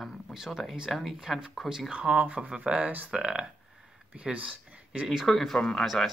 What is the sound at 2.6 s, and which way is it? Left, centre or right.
Speech, right.